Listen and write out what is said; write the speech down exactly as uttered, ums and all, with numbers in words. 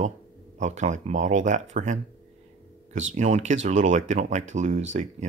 I'll kinda like model that for him. 'Cause, you know, when kids are little, like they don't like to lose. They, you